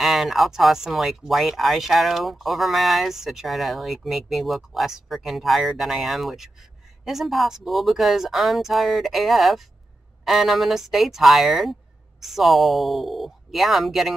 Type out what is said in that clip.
And I'll toss some like white eyeshadow over my eyes to try to like make me look less freaking tired than I am, which is impossible because I'm tired AF and I'm gonna stay tired. So yeah, I'm getting